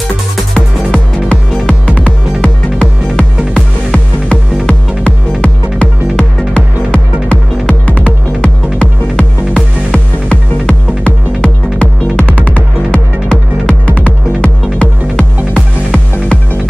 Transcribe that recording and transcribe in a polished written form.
(no speech)